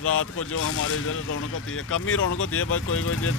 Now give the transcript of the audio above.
रात को जो हमारे इधर रौनक होती है, कम ही रौनक होती है भाई, कोई कोई।